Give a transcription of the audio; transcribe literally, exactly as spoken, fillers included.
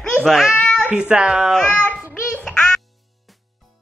Peace But out. peace out. Peace out. Peace out.